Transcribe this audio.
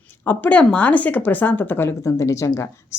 అప్పుడే మానసిక ప్రశాంతత కలుగుతుంది నిజంగా.